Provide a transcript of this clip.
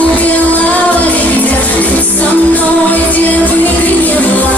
Белого лебедя, будь со мной, где бы ты ни была.